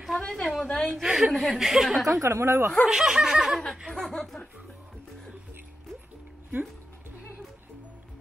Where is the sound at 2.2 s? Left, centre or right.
Right.